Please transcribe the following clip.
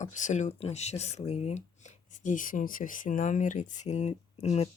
Абсолютно щасливі. Здійснюються всі наміри, цілі.